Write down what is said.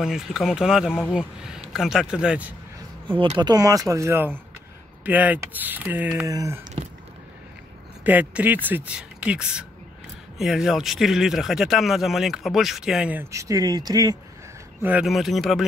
Если кому-то надо, могу контакты дать. Вот, потом масло взял. 5,30 Kix. Я взял 4 литра. Хотя там надо маленько побольше в Тиане. 4,3. Но я думаю, это не проблема.